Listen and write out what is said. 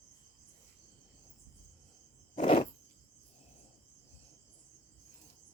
(no speech)